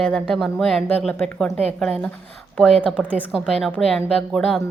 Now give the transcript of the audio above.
లేదంటే మనము హ్యాండ్ బ్యాగ్లో పెట్టుకుంటే ఎక్కడైనా పోయేటప్పుడు తీసుకొని పోయినప్పుడు హ్యాండ్ బ్యాగ్ కూడా.